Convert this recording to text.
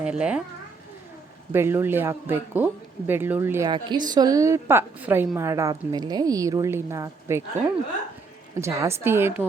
ಮೇಲೆ ಬೆಳ್ಳುಳ್ಳಿ ಹಾಕಬೇಕು. ಬೆಳ್ಳುಳ್ಳಿ ಹಾಕಿ ಸ್ವಲ್ಪ ಫ್ರೈ ಮಾಡಾದಮೇಲೆ ಈರುಳ್ಳಿನ ಹಾಕಬೇಕು. ಜಾಸ್ತಿ ಏನು.